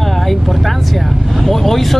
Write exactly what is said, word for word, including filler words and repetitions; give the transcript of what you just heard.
importancia. Hoy, hoy soy